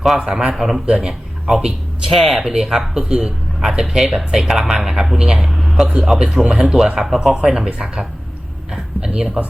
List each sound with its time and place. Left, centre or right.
0.2 s speech: centre
0.5 s speech: centre
0.9 s a man's voice: centre
2.1 s speech: centre
5.5 s a sound: centre
6.1 s speech: centre
8.7 s a sound: centre